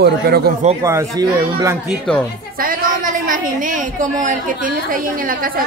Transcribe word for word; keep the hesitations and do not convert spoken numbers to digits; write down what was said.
Pero con foco así, un blanquito. ¿Sabe cómo me lo imaginé? Como el que tiene usted ahí en la casa.